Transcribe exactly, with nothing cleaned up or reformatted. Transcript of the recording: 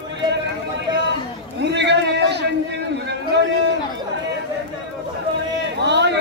முருகனே செந்தில் முதல்வனே.